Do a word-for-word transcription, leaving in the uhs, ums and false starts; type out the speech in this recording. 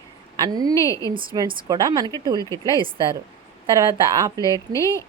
అన్ని ఇన్స్ట్రుమెంట్స్ కూడా మనకి టూల్ కిట్లో ఇస్తారు. తర్వాత ఆ ప్లేట్ని.